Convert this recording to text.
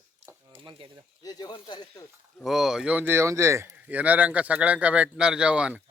मग एकदा. हो, येऊन दे, येऊन दे. येणाऱ्यांका सगळ्यांका भेटणार जेवण.